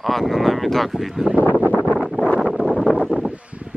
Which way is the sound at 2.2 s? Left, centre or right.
Left.